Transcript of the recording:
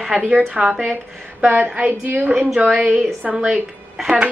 Heavier topic, but I do enjoy some like heavy